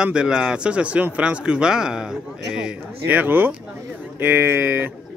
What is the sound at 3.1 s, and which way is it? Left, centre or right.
Speech, right.